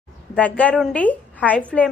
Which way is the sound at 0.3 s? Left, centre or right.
Centre.